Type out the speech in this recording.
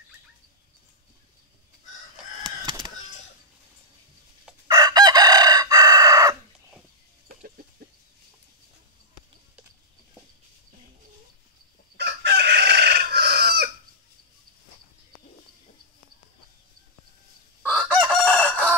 (no speech)